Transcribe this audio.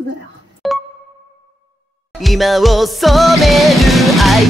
今を染める愛。